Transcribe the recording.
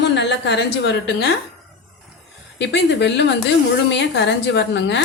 நல்லா கரைஞ்சி வரட்டுங்க. இப்போ இந்த வெல்லம் வந்து முழுமையாக கரைஞ்சி வரணுங்க.